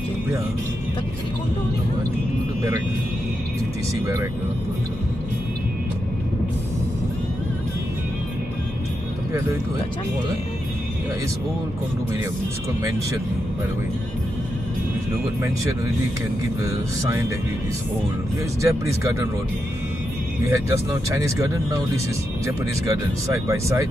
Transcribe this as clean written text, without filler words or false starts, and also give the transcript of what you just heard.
Ya. Tapi jadi kondo ni. Apa itu ada barrack, GTC barrack ke apa ke. Tapi ada itu eh. Tak cantik. Mall, eh. Yeah, it's old condominium. It's called mansion, by the way. If the word mansion already can give the sign that it is old. Here is Japanese Garden Road. We had just now Chinese Garden, now this is Japanese Garden, side by side.